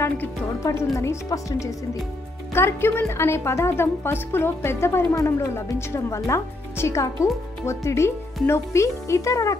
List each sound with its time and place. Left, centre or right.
0.6 s speech: left
2.5 s a woman's voice: left